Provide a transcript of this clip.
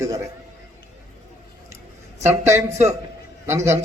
ಇದ್ದಾರೆ. ಸಮ್ಟೈಮ್ಸ್ ನನ್ಗೆ.